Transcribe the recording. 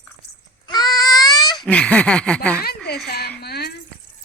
బాగుంది సామ్మా.